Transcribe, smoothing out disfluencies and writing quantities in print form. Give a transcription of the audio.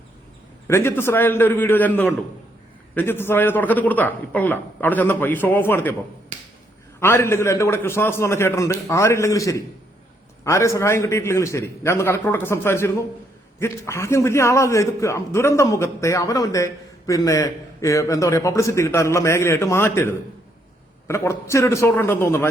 രഞ്ജിത്ത് ഇസ്രായേലിന്റെ ഒരു വീഡിയോ ഞാൻ ഇന്ന് കണ്ടു. രഞ്ജിത്ത് ഇസ്രായേൽ തുടക്കത്തിൽ കൊടുത്താ, ഇപ്പോഴല്ല, അവിടെ ചെന്നപ്പോ ഈ ഷോ ഓഫ് നടത്തിയപ്പോ ആരില്ലെങ്കിലും എന്റെ കൂടെ കൃഷ്ണദാസ് എന്ന് പറഞ്ഞ ചേട്ടനുണ്ട്, ആരില്ലെങ്കിലും ശരി, ആരെ സഹായം കിട്ടിയിട്ടില്ലെങ്കിലും ശരി, ഞാൻ കളക്ടറോടൊക്കെ സംസാരിച്ചിരുന്നു. ഇത് ആദ്യം വലിയ ആളാകുക, ഇത് ദുരന്ത മുഖത്തെ അവനവന്റെ പിന്നെ എന്താ പറയുക പബ്ലിസിറ്റി കിട്ടാനുള്ള മേഖലയായിട്ട് മാറ്റരുത്. പിന്നെ കുറച്ചൊരു ഡിസോർഡർ ഉണ്ടെന്ന് തോന്നുന്നുണ്ട്.